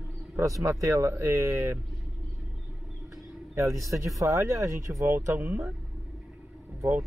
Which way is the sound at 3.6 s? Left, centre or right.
Right.